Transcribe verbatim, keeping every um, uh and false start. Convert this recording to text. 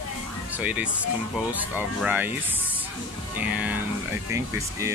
So it is composed of rice, and I think this is.